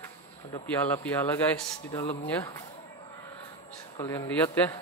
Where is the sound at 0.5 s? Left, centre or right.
Centre.